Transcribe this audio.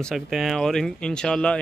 सकते हैं। और इंशाअल्लाह।